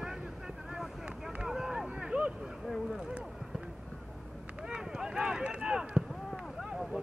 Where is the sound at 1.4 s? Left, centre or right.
Centre.